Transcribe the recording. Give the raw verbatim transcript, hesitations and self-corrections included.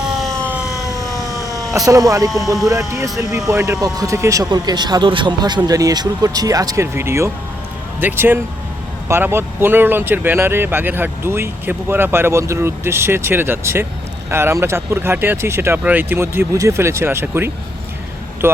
আসসালামু আলাইকুম বন্ধুরা, টিএসএলবি পয়েন্টের পক্ষ থেকে সকলকে সাদর সম্ভাষণ জানিয়ে শুরু করছি আজকের ভিডিও। দেখছেন পারাবত পনেরো লঞ্চের ব্যানারে বাগেরহাট দুই খেপুপাড়া পায়রা বন্দরের উদ্দেশ্যে ছেড়ে যাচ্ছে। আর আমরা চাঁদপুর ঘাটে আছি, সেটা আপনারা ইতিমধ্যেই বুঝে ফেলেছেন আশা করি। তো।